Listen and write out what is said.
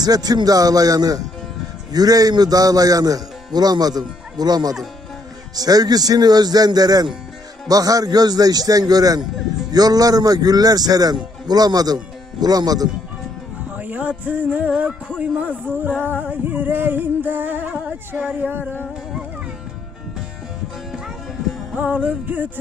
Hasretim dağlayanı, yüreğimi dağlayanı bulamadım, bulamadım. Sevgisini özden deren, bakar gözle içten gören, yollarıma güller seren bulamadım, bulamadım. Hayatını koymaz zora, yüreğimde açar yara. Alıp götür.